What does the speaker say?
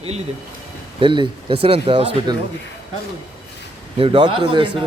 ಎಲ್ಲಿದೆ? ಎಲ್ಲಿ? ಹೆಸರೆಂತ ಹಾಸ್ಪಿಟಲ್? ನೀವು ಡಾಕ್ಟ್ರದ್ದು ಹೆಸರು?